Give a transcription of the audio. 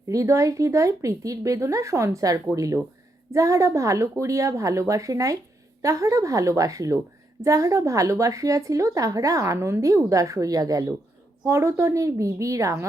হৃদয়ে হৃদয়ে প্রীতির বেদনা সঞ্চার করিল। যাহারা ভালো করিয়া ভালোবাসে নাই তাহারা ভালোবাসিল, যাহারা ভালোবাসিয়াছিল তাহারা আনন্দে উদাস হইয়া গেল। হরতনের বিবি রাঙা।